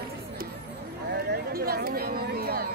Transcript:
He doesn't know where we are.